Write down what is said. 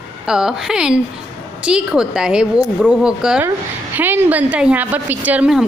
a hen. Chick होता है वो ग्रो होकर हैन बनता है। यहाँ पर पिक्चर में हम।